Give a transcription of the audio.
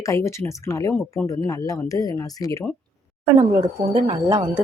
கை வச்சு நசுக்குனாலே உங்கள் பூண்டு வந்து நல்லா வந்து நசுங்கிரும். இப்போ நம்மளோட பூண்டு நல்லா வந்து